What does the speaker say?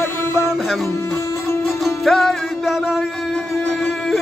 قوربان. خیر دئمه‌یین.